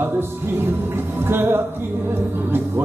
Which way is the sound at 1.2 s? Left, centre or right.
Right.